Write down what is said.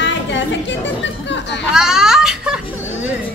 じゃあ先言ってとこ。あ。